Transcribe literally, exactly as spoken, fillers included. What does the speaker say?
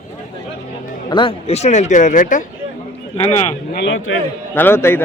ಅಣ್ಣ, ಎಷ್ಟು ಹೇಳ್ತೀರಾ ರೇಟ್? ನಾನು ನಲವತ್ತೈದು. ನಲವತ್ತೈದು.